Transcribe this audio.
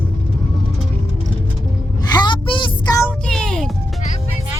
Happy scouting.